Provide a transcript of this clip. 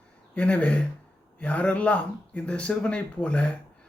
எனவே யாரெல்லாம் இந்த சிறுவனைப் போல